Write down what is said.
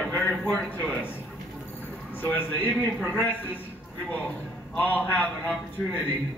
Are very important to us. So as the evening progresses, we will all have an opportunity.